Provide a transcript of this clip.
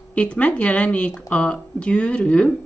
Itt megjelenik a gyűrű.